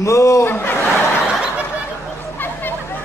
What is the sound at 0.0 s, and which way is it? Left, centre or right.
Speech, left.